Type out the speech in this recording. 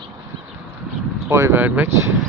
Oy vermek.